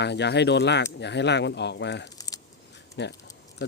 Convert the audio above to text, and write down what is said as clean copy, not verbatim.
อย่าให้โดนราก อย่าให้รากมันออกมา เนี่ยก็